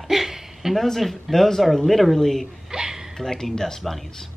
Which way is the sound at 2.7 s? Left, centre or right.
Centre.